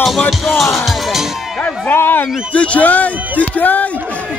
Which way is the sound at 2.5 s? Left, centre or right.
Left.